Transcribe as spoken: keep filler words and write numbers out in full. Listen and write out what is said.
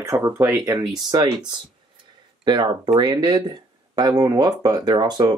Cover plate and the sights that are branded by Lone Wolf, but they're also